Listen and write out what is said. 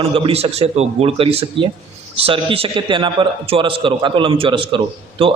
ગબડી શકશે તો ગોળ કરી શકીએ. સરકી શકે તેના પર ચોરસ કરો કાં તો લંબચોરસ કરો. તો.